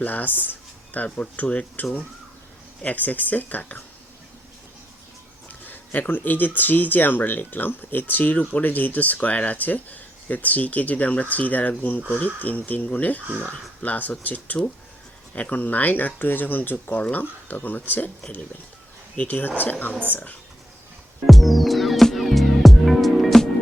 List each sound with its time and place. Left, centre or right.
0.0 s speech: left
5.6 s speech: left
19.1 s speech: left
21.2 s music: centre